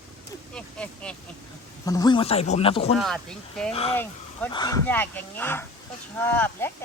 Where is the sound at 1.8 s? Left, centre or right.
Centre.